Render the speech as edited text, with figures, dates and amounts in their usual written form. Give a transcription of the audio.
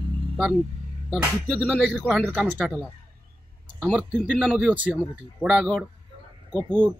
ତାର ଦ୍ୱିତୀୟ ଦିନ ନେଇକରି କଳାହାଣ୍ଡିରେ କାମ ଷ୍ଟାର୍ଟ ହେଲା। ଆମର ତିନି ତିନିଟା ନଦୀ ଅଛି ଆମର ଏଠି, ପୋଡ଼ାଗଡ଼, କପୁର।